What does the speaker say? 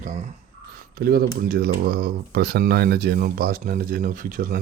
தெளிவாக தான் புரிஞ்சு. இதில் ப்ரெசன்ட்னா என்ன செய்யணும், பாஸ்ட்னா என்ன செய்யணும், ஃப்யூச்சர்னா.